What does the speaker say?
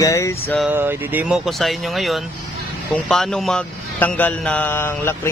Guys, i-demo ko sa inyo ngayon kung paano magtanggal ng lock ring.